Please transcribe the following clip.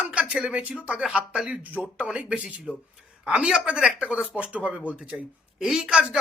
ছেলে মেয়ে ছিল, তাদের হাততালির জোরটা অনেক বেশি ছিল। আমি আপনাদের একটা কথা স্পষ্টভাবে বলতে চাই, এই কাজটা।